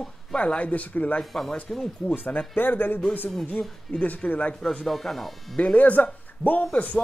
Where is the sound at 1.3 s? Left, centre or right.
Centre.